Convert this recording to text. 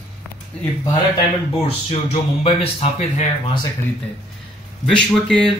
ये Bharat diamond bourse जो मुंबई में स्थापित है वहां से खरीदते हैं। विश्व के